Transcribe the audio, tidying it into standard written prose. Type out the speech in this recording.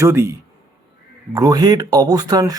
যদি গ্রহের অবস্থান।